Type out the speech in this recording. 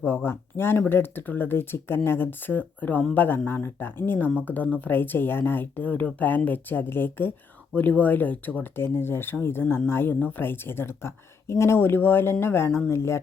പോകാം. ഞാനിവിടെ എടുത്തിട്ടുള്ളത് ചിക്കൻ നഗറ്റ്സ് ഒരു 9 എണ്ണമാണ് കേട്ടോ. ഇനി നമുക്കിതൊന്ന് ഫ്രൈ ചെയ്യാനായിട്ട് ഒരു പാൻ വെച്ച് അതിലേക്ക് ഒലിവ് ഓയിൽ ഒഴിച്ച് കൊടുത്തതിന് ശേഷം ഇത് നന്നായി ഒന്ന് ഫ്രൈ ചെയ്തെടുക്കാം. ഇങ്ങനെ ഒലിവ് ഓയിൽ തന്നെ വേണമെന്നില്ല.